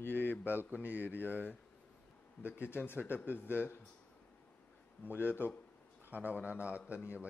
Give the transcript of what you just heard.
ये balcony area है। The kitchen setup is there. मुझे तो खाना बनाना आता नहीं है भाई।